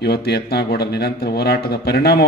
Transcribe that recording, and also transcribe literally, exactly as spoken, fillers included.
ಇವತ್ತು ಯತ್ನಾಗೌಡರ ನಿರಂತರ ಹೋರಾಟದ ಪರಿಣಾಮ.